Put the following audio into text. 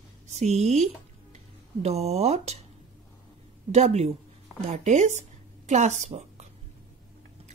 C dot W, that is classwork.